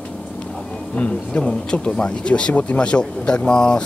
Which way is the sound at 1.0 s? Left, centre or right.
Left.